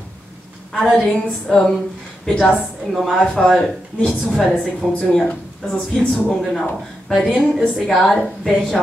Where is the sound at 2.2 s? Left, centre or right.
Centre.